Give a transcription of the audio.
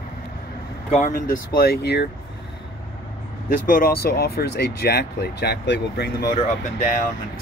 Garmin display here. This boat also offers a jackplate. Jackplate will bring the motor up and down when